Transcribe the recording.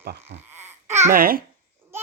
Nej.